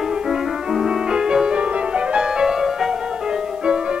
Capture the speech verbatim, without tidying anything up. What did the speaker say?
(no speech)